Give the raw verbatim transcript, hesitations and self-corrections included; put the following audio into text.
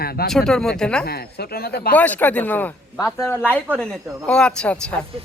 ছোটর মধ্যে না? হ্যাঁ, ছোটর মধ্যে। বয়স কয়দিন মামা? বাচ্চা লাই করে নিত। ও আচ্ছা আচ্ছা। আজকে।